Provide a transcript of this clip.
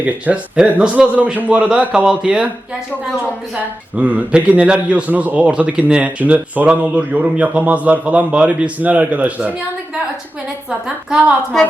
Geçeceğiz. Evet, nasıl hazırlamışım bu arada kahvaltıyı? Gerçekten çok güzel. Peki neler yiyorsunuz? O ortadaki ne? Şimdi soran olur, yorum yapamazlar falan, bari bilsinler arkadaşlar. Şimdi yanındakiler açık ve net zaten. Kahvaltı.